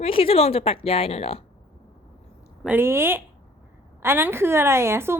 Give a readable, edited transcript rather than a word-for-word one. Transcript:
ไม่คิดจะลงจากตักยายหน่อยเหรอ มะลิ อันนั้นคืออะไรอะสู้